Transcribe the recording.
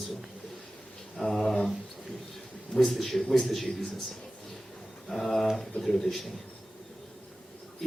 Мислячий бізнес, патріотичний.